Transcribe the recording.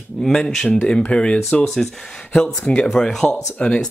Mentioned in period sources, hilts can get very hot and it's